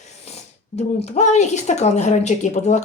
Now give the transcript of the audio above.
Думаю, вона мені якісь стакани гранчаки подала.